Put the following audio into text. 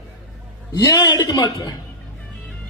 ஏன் எடுக்க மாட்டேன்?